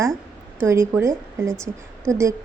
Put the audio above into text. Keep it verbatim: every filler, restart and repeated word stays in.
তৈরি করে ফেলেছি। তো দেখ।